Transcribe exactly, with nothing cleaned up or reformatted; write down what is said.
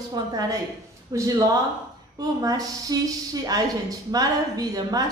Plantar aí. O jiló, o maxixe, ai gente, maravilha,